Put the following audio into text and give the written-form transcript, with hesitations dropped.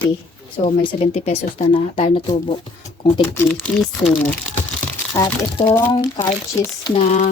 So, may 70 pesos na tayo na tubo kung tig piso. At itong cheese na.